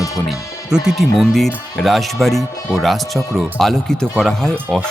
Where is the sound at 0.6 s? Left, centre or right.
Centre.